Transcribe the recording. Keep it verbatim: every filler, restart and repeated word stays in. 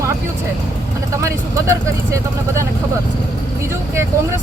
આપ્યું છે અને તમારી શું કદર કરી છે એ તમને બધાને ખબર છે. બીજું કે કોંગ્રેસ.